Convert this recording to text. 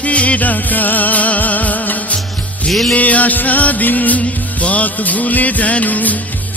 ডাকা, ফেলে আসা দিন পথ ভুলে যেন।